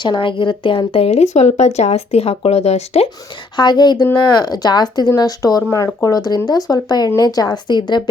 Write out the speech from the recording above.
ಚೆನ್ನಾಗಿರುತ್ತೆ ಅಂತ ಹೇಳಿ ಸ್ವಲ್ಪ ಜಾಸ್ತಿ ಹಾಕ್ಕೊಳ್ಳೋದು ಅಷ್ಟೇ. ಹಾಗೆ ಇದನ್ನು ಜಾಸ್ತಿ ದಿನ ಸ್ಟೋರ್ ಮಾಡ್ಕೊಳ್ಳೋದ್ರಿಂದ ಸ್ವಲ್ಪ ಎಣ್ಣೆ ಜಾಸ್ತಿ ಇದ್ದರೆ.